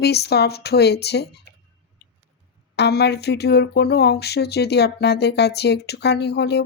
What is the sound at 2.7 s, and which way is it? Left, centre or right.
Speech, left.